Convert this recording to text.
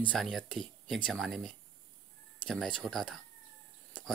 इंसानियत थी एक ज़माने में, जब मैं छोटा था। और।